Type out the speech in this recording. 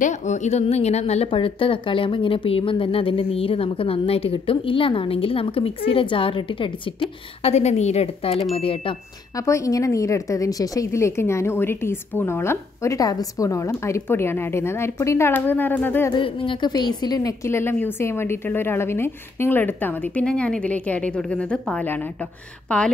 ഇതൊന്നും ഇങ്ങനെ നല്ല പഴുത്ത തക്കാളിയാകുമ്പോൾ ഇങ്ങനെ പിഴിയുമ്പം തന്നെ അതിന്റെ നീര് നമുക്ക് നന്നായിട്ട് കിട്ടും. ഇല്ലയെന്നാണെങ്കിൽ നമുക്ക് മിക്സിയുടെ ജാറിട്ടിട്ട് അടിച്ചിട്ട് അതിന്റെ നീരെടുത്താലും മതി കേട്ടോ. അപ്പോൾ ഇങ്ങനെ നീരെടുത്തതിന് ശേഷം ഇതിലേക്ക് ഞാൻ ഒരു ടേബിൾ സ്പൂണോളം അരിപ്പൊടിയാണ് ആഡ് ചെയ്യുന്നത്. അരിപ്പൊടീന്റെ അളവ് എന്ന് പറയുന്നത് അത് നിങ്ങൾക്ക് ഫേസിലും നെക്കിലെല്ലാം യൂസ് ചെയ്യാൻ വേണ്ടിയിട്ടുള്ള ഒരു അളവിന് നിങ്ങൾ എടുത്താൽ മതി. പിന്നെ ഞാൻ ഇതിലേക്ക് ആഡ് ചെയ്ത് കൊടുക്കുന്നത് പാലാണ് കേട്ടോ. പാൽ.